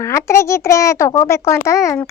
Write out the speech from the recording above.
ಮಾತ್ರೆ ಗೀತ್ರೆ ತಗೋಬೇಕು ಅಂತ ನನ್ನ.